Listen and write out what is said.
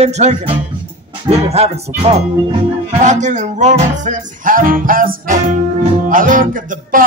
Been drinking, we've been having some fun. Rocking and rolling since 1:30. I look at the bar.